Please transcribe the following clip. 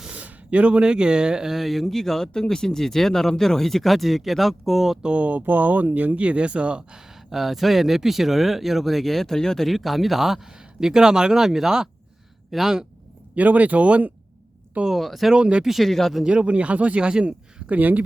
여러분에게 연기가 어떤 것인지 제 나름대로 이제까지 깨닫고 또 보아온 연기에 대해서 저의 내피셜을 여러분에게 들려드릴까 합니다. 믿거나 말거나입니다. 그냥 여러분의 좋은 또 새로운 내피셜이라든지 여러분이 한 소식 하신 그런 연기.